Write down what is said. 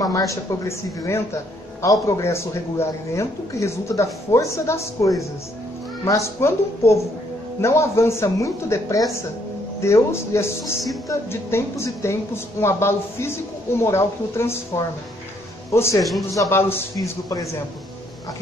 Uma marcha progressiva e lenta, há o progresso regular e lento que resulta da força das coisas. Mas quando um povo não avança muito depressa, Deus lhe suscita de tempos e tempos um abalo físico ou moral que o transforma. Ou seja, um dos abalos físicos, por exemplo, aqui.